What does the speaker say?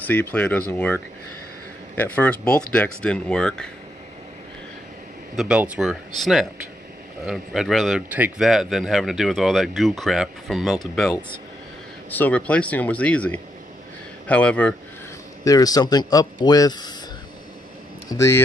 Cplayer doesn't work. At first, both decks didn't work. The belts were snapped. I'd rather take that than having to deal with all that goo crap from melted belts. So replacing them was easy. However, there is something up with the